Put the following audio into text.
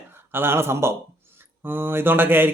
അതാണ് സംഭവം. ഇതുകൊണ്ടൊക്കെ ആയിരിക്കും.